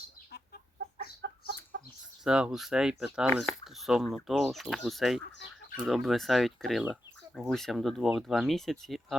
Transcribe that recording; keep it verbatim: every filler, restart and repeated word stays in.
За гусей питали стосовно того, що в гусей обвисають крила. Гусям до двох-два місяці, а